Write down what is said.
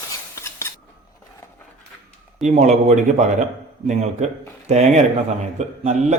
ഈ മുളക് പൊടിക്ക് പകരം നിങ്ങൾക്ക് തേങ്ങ അരക്കുന്ന സമയത്ത് നല്ല